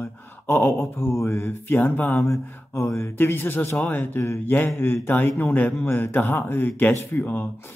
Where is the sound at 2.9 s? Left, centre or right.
Left.